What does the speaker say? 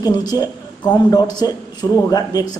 के नीचे com dot से शुरू होगा, देख सकते।